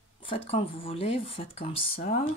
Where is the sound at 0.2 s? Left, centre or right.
Centre.